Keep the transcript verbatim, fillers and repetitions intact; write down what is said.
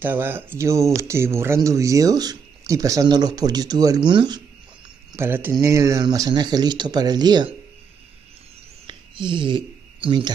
Estaba yo este, borrando videos y pasándolos por YouTube algunos para tener el almacenaje listo para el día. Y mientras